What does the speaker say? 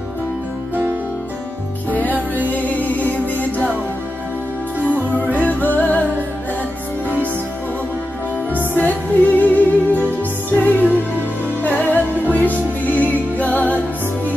Carry me down to a river that's peaceful. Set me to sail and wish me Godspeed.